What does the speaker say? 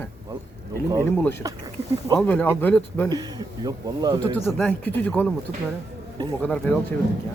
Elim bulaşır. Al böyle, al böyle, tut böyle. Yok vallahi. Tut tut tut. Lan küçücük oğlum bu, tut böyle. Oğlum o kadar pedal çevirdik ya.